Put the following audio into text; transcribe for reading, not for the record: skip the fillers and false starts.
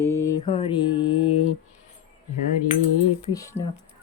Hare, Hare Krishna.